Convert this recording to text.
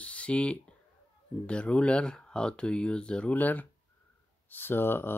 See the ruler, how to use the ruler. So.